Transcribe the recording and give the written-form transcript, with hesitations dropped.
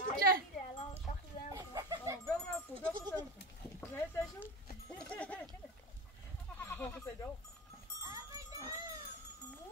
چه؟